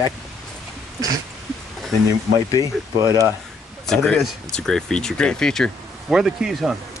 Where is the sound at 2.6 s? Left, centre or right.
Right.